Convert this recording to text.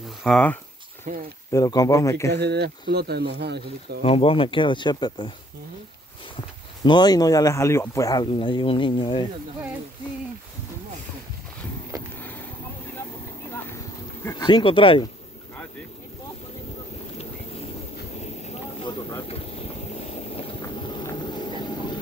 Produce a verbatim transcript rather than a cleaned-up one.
Ah, pero con vos me quedo. Con vos me quedo, chepete. Uh-huh. No, y no, ya le salió pues ahí un niño, eh. Pues sí. Cinco traigo. Ah, sí. Otro rato.